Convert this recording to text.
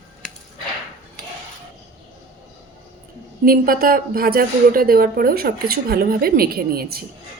নিম পাতা ভাজা গুঁড়োটা দেওয়ার পরেও সব কিছু ভালোভাবে মেখে নিয়েছি।